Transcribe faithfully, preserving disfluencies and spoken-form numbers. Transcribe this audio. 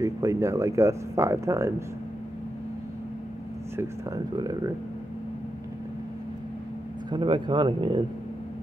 Drake played Not Like Us five times, six times, whatever. It's kind of iconic, man.